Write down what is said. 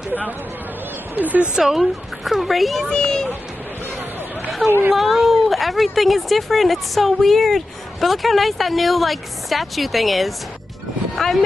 This is so crazy. Hello. Everything is different. It's so weird. But look how nice that new like statue thing is. I